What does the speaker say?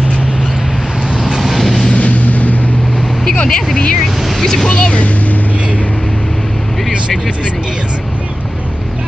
He gonna dance if he hear it. We should pull over. Yeah. Videotape this nigga one time.